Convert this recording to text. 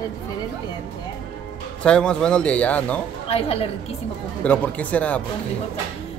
Es diferente. Sabe más bueno el de allá, ¿no? Ay, sale riquísimo con frijol. ¿Pero por qué será? ¿Por qué? Con frijol.